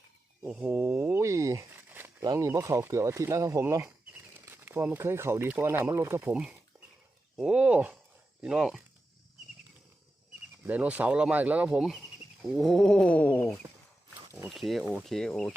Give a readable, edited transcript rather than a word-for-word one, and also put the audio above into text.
โอ้โห หลังนี้บ่เข้าเกือบอาทิตย์นะครับผมเนาะ เพราะว่ามันเคยเข้าดี เพราะว่าน้ำมันลดครับผม โอ้ พี่น้อง ไดโนเสาร์เรามาอีกแล้วครับผม โอ้ โอเค โอเค โอเค